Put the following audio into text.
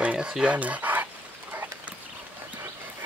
Conhece já, né?